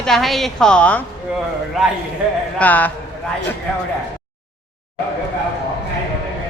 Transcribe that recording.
จะให้ของ เออไล่ ค่ะ ไล่อีกแล้วเนี่ย เดี๋ยวไปเอาของไงก่อนได้ไหม